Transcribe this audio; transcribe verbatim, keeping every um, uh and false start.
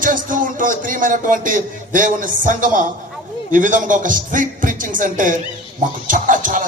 చేస్తూ ఉంటుంది. ప్రియమైనటువంటి దేవుని సంగమా, ఈ విధంగా ఒక స్ట్రీట్ ప్రీచింగ్స్ అంటే మాకు చాలా చాలా.